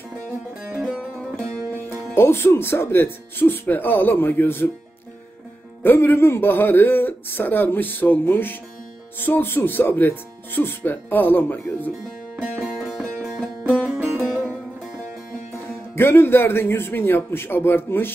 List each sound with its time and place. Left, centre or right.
0.7 s music: centre
2.1 s speech: left
5.8 s speech: left
12.5 s music: centre
13.7 s music: centre
15.9 s speech: left